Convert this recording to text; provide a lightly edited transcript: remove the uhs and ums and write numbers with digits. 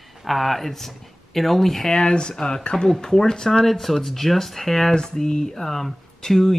It only has a couple ports on it, so it just has the two